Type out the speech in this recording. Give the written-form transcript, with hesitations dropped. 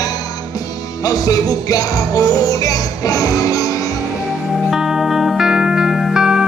Ha'u sei buka ó-nia klamar.